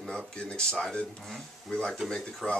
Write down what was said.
Up, getting excited. We like to make the crowd.